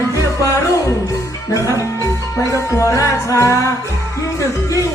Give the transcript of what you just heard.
เทพฟ้ารุ่งนะครับ ไม่ต้องกลัวราชา ยิ่งดึกยิ่ง